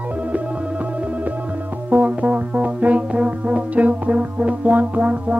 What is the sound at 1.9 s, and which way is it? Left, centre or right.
Music, right.